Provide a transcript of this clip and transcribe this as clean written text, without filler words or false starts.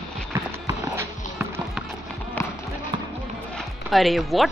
अरे व्हाट?